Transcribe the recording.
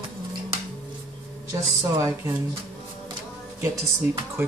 Just so I can get to sleep quicker.